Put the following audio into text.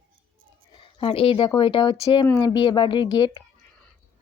আর এই দেখো, এটা হচ্ছে বিয়ে বাড়ির গেট।